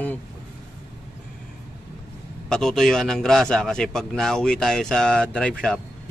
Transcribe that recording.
Patutuyuan ng grasa kasi pag nauwi tayo sa drive shop,